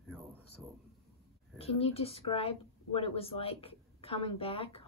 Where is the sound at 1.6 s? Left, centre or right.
Left.